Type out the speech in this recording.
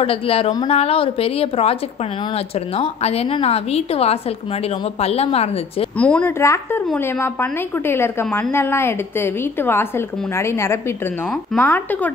தோட்டத்தில் ரொம்ப நாளாக ஒரு பெரிய ப்ராஜெக்ட் பண்ணணும்னு வச்சுருந்தோம். அது என்னன்னா, வீட்டு வாசலுக்கு முன்னாடி ரொம்ப பள்ளமாக இருந்துச்சு. 3 டிராக்டர் மூலியமாக பண்ணைக்குட்டையில் இருக்க மண்ணெல்லாம் எடுத்து வீட்டு வாசலுக்கு முன்னாடி நிரப்பிட்டு இருந்தோம். மாட்டு.